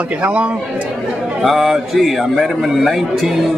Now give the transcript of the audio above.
How long? Gee, I met him in 19.